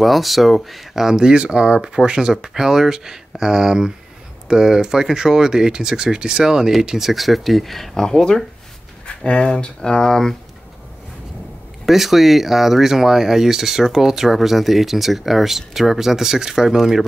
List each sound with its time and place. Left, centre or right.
0.0 s speech: centre
1.1 s speech: right; by 9.7 s left
9.8 s speech: centre
11.8 s speech: centre